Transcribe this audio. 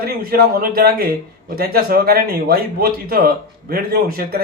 रात्री उशिरा मनोज जरांगे व त्यांच्या सहकाऱ्यांनी वाई बोथ इथं भेट देऊन शेतकऱ्यांच्या.